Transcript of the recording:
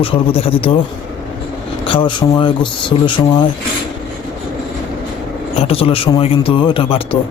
উপসর্গ দেখা দিত। খাওয়ার সময়, গোসলের সময়, হাঁটা চলার সময় কিন্তু এটা বাড়তো।